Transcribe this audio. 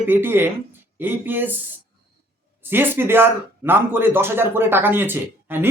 Paytm AEPS CSP দেওয়ার নাম করে 10,000 করে টাকা নিয়েছে। হ্যাঁ।